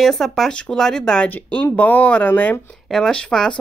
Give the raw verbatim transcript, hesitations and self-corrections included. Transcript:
Essa particularidade, embora, né, elas façam